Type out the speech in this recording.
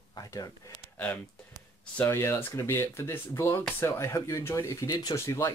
I don't. So yeah, that's going to be it for this vlog. So I hope you enjoyed it. If you did, sure to like.